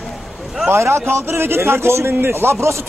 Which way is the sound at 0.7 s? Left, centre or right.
Right.